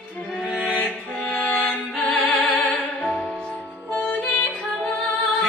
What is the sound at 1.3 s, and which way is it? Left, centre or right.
Music, left.